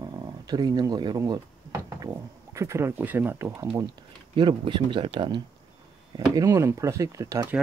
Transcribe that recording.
들어있는 거 이런 거 또 추출할 거 있으면 또 한번 열어보겠습니다. 일단 이런 거는 플라스틱도 다.